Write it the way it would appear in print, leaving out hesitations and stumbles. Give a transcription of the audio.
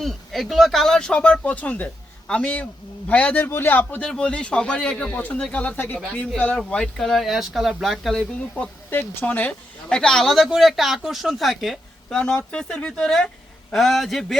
এগুলো কালার সবার পছন্দের। আমি ভাইয়াদের বলি, আপুদের বলি, সবারই একটা পছন্দের কালার থাকে। Cream colour, white colour, ash colour, black colour, এগুলো প্রত্যেক জনের একটা আলাদা করে একটা আকর্ষণ থাকে। তো নর্থ ফেসের ভিতরে যে।